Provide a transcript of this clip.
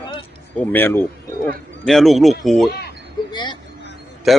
โอ้ แม่ลูก โอ้ แม่ลูก ลูกผู้ ลูกแม่ แต่